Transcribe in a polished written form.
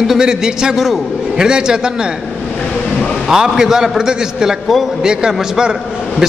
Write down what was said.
किंतु मेरे दीक्षा गुरु हृदय चैतन्य आपके द्वारा प्रदत्त इस तिलक को देखकर मुझ पर।